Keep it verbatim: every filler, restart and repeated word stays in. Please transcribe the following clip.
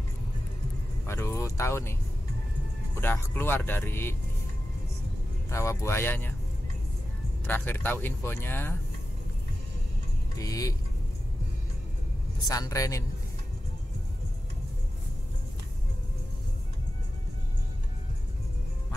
Baru tahu nih, udah keluar dari Rawa Buayanya. Terakhir tahu infonya di pesantrenin.